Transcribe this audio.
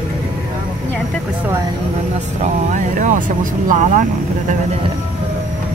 Niente, questo è il nostro aereo, siamo sull'ala, come potete vedere.